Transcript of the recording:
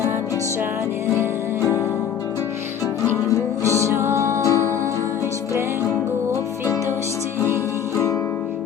Zamieszanie i usiąść w kręgu obfitości.